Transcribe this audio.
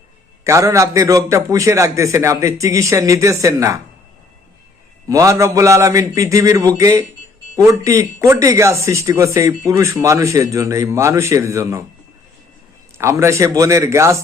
কারণ আপনি রোগটা পুষে রাখতেছেন, আপনি চিকিৎসা নিতেছেন না। মহান রব্বুল আলামিন পৃথিবীর বুকে কোটি কোটি গাছ সৃষ্টি করছে এই পুরুষ মানুষের জন্য, এই মানুষের জন্য। আমরা সে বনের গাছ।